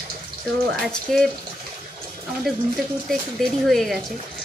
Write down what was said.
তো আজকে আমাদের ঘুম থেকে উঠতে একটু দেরি হয়ে গেছে।